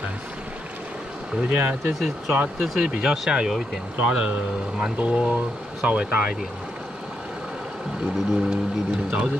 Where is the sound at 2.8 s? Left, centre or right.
Right.